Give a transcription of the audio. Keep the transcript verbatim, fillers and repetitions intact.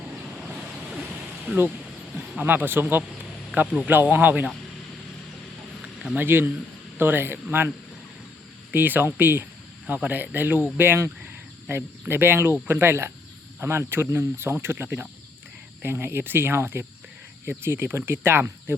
ลูกเอามาผสมกับกับลูกเราของเฮาพี่น้อง ก็มายืนโตได้ประมาณ ปีสองปีเราก็ได้ได้ลูกแบ่ง ได้ได้แบ่งลูกเพิ่นไปละประมาณชุดหนึ่งสองชุดละพี่น้อง แบ่งให้ FC เฮาที่ FC ที่เพิ่นติดตามหรือ